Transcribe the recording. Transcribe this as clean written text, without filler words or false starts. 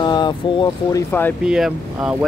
4:45 p.m.